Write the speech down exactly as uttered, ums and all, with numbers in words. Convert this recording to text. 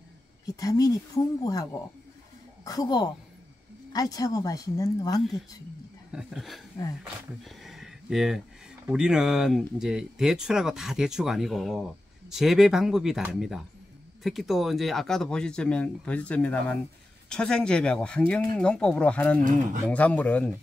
비타민이 풍부하고 크고 알차고 맛있는 왕대추입니다. 네. 예, 우리는 이제 대추라고 다 대추가 아니고 재배 방법이 다릅니다. 특히 또 이제 아까도 보셨지만, 보셨습니다만 초생 재배하고 환경농법으로 하는 농산물은.